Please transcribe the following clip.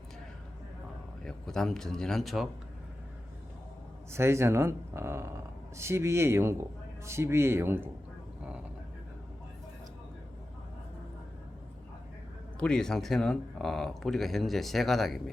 구담 전진한촉. 사이즈는 12에 09, 12에 09. 뿌리 상태는 뿌리가 현재 세 가닥입니다.